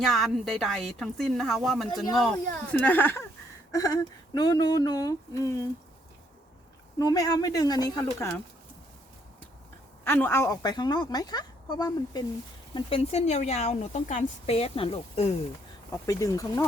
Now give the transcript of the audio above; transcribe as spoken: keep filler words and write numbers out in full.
ญาณใด ๆ ทั้งสิ้นนะคะ ว่ามันจะงอกนะ หนูหนูหนูอืม หนูไม่เอาไม่ดึงอันนี้ค่ะลูกค่ะ อ่ะหนูเอาออกไปข้างนอกไหมคะ เพราะว่ามันเป็นมันเป็นเส้นยาวๆ หนูต้องการ space นะลูกเออ ออกไปดึงข้างนอก